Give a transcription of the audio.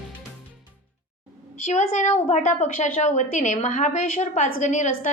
शिवसेना उबाठा पक्षाच्या वतीने महाबळेश्वर पाचगणी रस्ता.